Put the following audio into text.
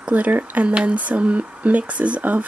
Glitter, and then some mixes of